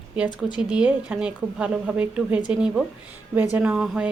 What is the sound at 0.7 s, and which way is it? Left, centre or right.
A woman's voice, centre.